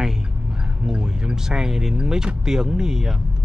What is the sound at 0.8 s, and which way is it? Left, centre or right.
Music, centre.